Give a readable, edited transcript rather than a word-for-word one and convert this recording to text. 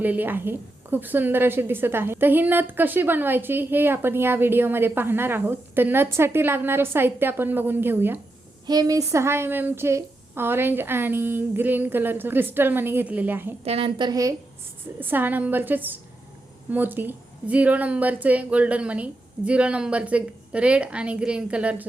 आहे. खूप सुंदर अशी दिसत आहे. तर ही नथ कशी बनवायची हे आपण या व्हिडिओमध्ये पाहणार आहोत. तर नथसाठी लागणारं साहित्य आपण बघून घेऊया. हे मी 6 mmचे ऑरेंज आणि ग्रीन कलरचं क्रिस्टल मणी घेतलेले आहे. त्यानंतर हे 6 नंबरचेच मोती, 0 नंबरचे गोल्डन मनी, 0 नंबरचे रेड आणि ग्रीन कलरचे.